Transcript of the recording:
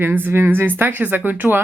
Więc tak się zakończyła.